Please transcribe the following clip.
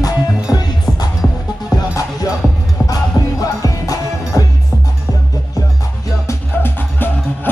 Beats. Yup, yup. I be rocking them beats. Yup, yup, yup, yup.